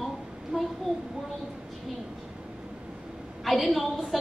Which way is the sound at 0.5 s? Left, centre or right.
Right.